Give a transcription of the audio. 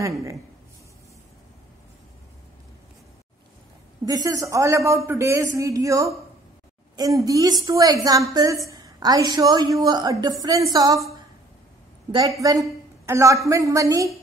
This is all about today's video. In these two examples, I show you a difference of that when allotment money